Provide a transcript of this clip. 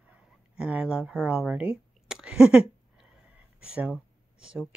And I love her already. So, so